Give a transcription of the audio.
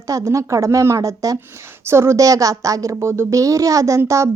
ಅದನ್ನು ಕಡಿಮೆ ಮಾಡುತ್ತೆ. ಸೊ ಹೃದಯಾಘಾತ ಆಗಿರ್ಬೋದು, ಬೇರೆ ಆದಂಥ.